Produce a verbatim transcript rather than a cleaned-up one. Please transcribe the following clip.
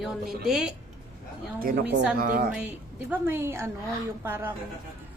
Yun, hindi. Yung Kinukuha. minsan din may, di ba may ano, yung parang.